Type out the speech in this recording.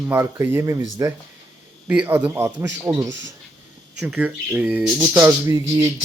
Marka yemimizle bir adım atmış oluruz. Çünkü bu tarz bilgiyi